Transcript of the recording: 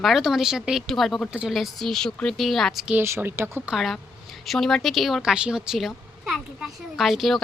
আবারও তোমাদের সাথে একটু গল্প করতে চলে এসেছি। সুকৃতির আজকে শরীরটা খুব খারাপ, শনিবার থেকেই ওর কাশি হচ্ছিল, কালকেরও।